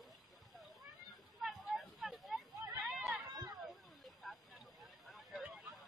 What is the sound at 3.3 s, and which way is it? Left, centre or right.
Run, right.